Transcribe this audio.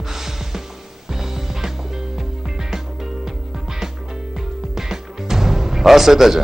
Հա, Սեդա ջան։